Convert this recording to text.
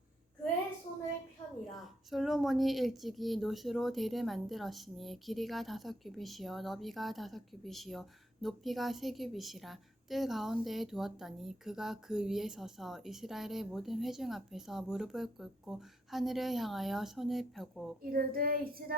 그의 손을 펴니라. 솔로몬이 일찍이 놋으로 대를 만들었으니 길이가 5규빗이요 너비가 5규빗이요 높이가 3규빗이라. 뜰 가운데에 두었더니 그가 그 위에 서서 이스라엘의 모든 회중 앞에서 무릎을 꿇고 하늘을 향하여 손을 펴고 이르되.